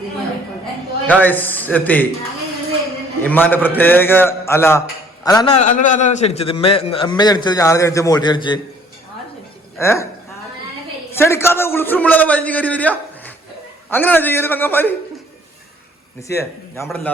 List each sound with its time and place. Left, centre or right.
1.0 s a man's voice: centre
3.2 s a man's voice: centre
9.7 s a man's voice: centre
11.1 s a man's voice: centre
16.2 s a man's voice: centre